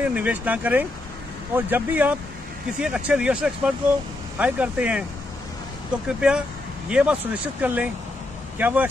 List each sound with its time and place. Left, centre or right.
0.0 s speech: centre
6.0 s speech: centre